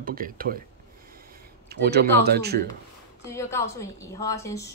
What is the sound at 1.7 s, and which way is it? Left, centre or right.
Speech, right.